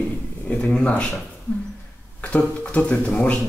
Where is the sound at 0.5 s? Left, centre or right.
Centre.